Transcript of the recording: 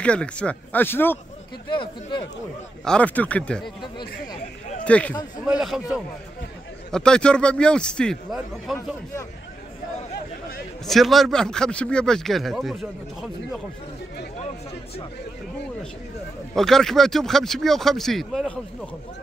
قال لك اسمع اشنو؟ كذاب كذاب. عرفتو كذاب. تيكذب. والله الا 5 ونص. عطيته 460. الله يربح 5 ونص. سير الله يربح ب 500 باش قالها. 550. وقال لك بعتو ب 550. والله الا 550.